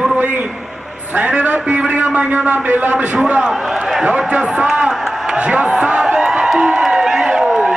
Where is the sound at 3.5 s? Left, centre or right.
Centre.